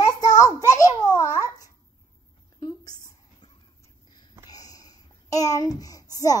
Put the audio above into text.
Messed the whole video up. Oops. And so.